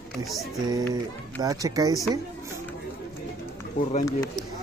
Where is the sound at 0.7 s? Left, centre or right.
Centre.